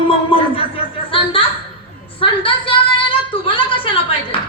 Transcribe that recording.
संडास? संडास या वेळेला तुम्हाला कशाला पाहिजे?